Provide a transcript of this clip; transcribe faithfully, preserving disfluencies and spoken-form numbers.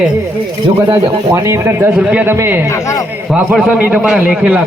જો કદાચ આની અંદર દસ રૂપિયા તમે વાપરશો ને, તમારા લેખેલા.